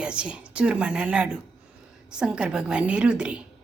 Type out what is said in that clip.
છે ચૂરમાના લાડુ, શંકર ભગવાનની રુદ્રી.